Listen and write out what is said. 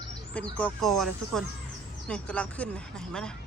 เป็นกอกอเลยทุกคน นี่กำลังขึ้นนะเห็นไหมนะ